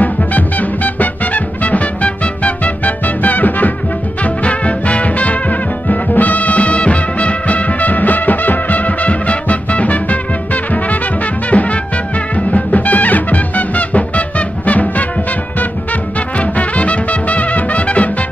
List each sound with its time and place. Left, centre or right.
0.0 s music: left
4.2 s music: left
16.3 s music: left